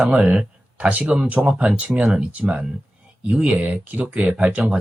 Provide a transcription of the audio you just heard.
을 다시금 종합한 측면은 있지만 이후에 기독교의 발전.